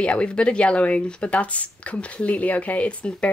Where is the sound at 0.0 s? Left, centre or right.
Centre.